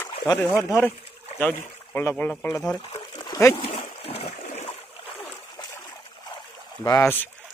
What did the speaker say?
ଧରେ ଧରେ ଧରେ, ଯାଉଛି, ପଳା ପଳା ପଳା, ଧରେ। ହେଇ ବାସ୍।